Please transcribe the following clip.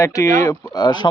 একটি।